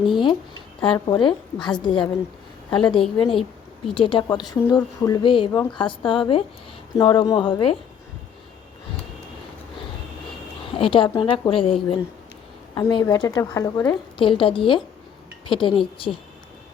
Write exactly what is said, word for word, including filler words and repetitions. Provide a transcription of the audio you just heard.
নিয়ে তারপরে ভাজতে যাবেন, তাহলে দেখবেন এই পিঠেটা কত সুন্দর ফুলবে এবং খাস্তা হবে, নরমও হবে। এটা আপনারা করে দেখবেন। আমি এই ব্যাটারটা ভালো করে তেলটা দিয়ে ফেটে নিচ্ছি।